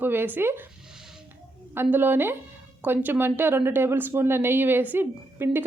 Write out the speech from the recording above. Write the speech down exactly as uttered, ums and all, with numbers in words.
వేసి అందులోనే కొంచెం అంటే రెండు టేబుల్ స్పూన్ల నెయ్యి వేసి పిండి.